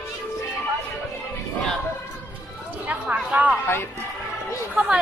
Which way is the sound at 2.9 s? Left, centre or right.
Right.